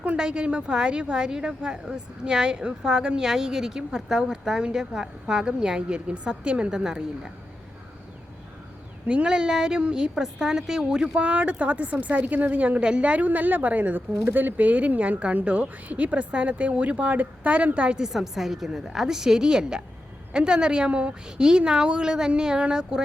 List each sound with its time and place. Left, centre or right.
0.0 s a woman's voice: right
9.0 s a woman's voice: centre